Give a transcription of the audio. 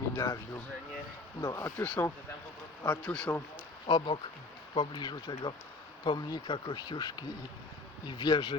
Seminarium. No, a tu są obok, w pobliżu tego pomnika Kościuszki i wieży.